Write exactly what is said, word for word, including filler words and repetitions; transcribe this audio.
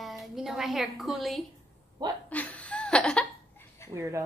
You know my hair coolie. What? Weirdo.